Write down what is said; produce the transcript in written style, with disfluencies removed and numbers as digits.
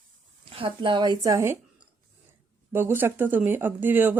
हात लावायचा आहे. बघू शकता तुम्ही, अगदी व्यवस्थित.